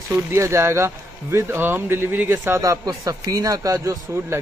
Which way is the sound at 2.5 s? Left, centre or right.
Right.